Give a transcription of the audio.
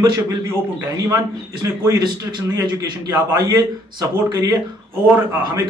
Membership will be open to anyone. इसमें कोई restriction नहीं एजुकेशन की। आप आइए, सपोर्ट करिए और हमें।